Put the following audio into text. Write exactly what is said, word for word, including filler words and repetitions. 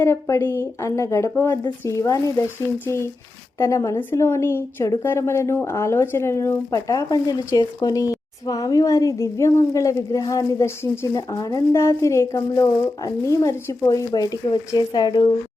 రప్పడి అన్న గడప వద్ద శ్రీవారిని దర్శించి తన మనసులోని చెడు కర్మలను, ఆలోచనలను పటాపంచలు చేసుకొని స్వామివారి దివ్యమంగళ విగ్రహాన్ని దర్శించిన ఆనందాతిరేకంలో అన్నీ మరిచిపోయి బయటికి వచ్చేశాడు.